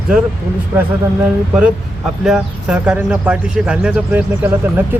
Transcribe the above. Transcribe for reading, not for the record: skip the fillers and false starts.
जर पोलीस प्रशासनाने परत आपल्या सहकाऱ्यांना पाठीशी घालण्याचा प्रयत्न केला तर नक्कीच.